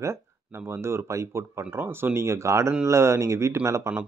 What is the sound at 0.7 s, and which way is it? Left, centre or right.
Speech, right.